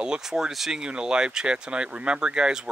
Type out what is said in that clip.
I look forward to seeing you in the live chat tonight. Remember, guys, we're